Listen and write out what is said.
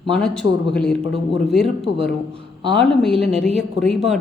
மனச்சோர்வுகள் ஏற்படும், ஒரு வெறுப்பு வரும், ஆளுமையில் நிறைய குறைபாடு.